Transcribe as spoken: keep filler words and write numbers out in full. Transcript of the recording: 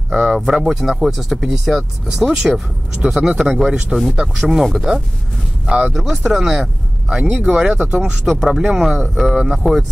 В работе находится сто пятьдесят случаев, что, с одной стороны, говорит, что не так уж и много, да? А с другой стороны, они говорят о том, что проблема э, находится